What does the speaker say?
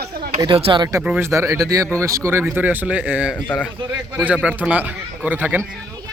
এটা হচ্ছে আরেকটা প্রবেশদ্বার, এটা দিয়ে প্রবেশ করে ভিতরে আসলে তারা পূজা প্রার্থনা করে থাকেন।